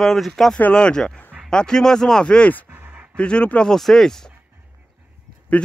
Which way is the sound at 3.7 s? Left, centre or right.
Centre.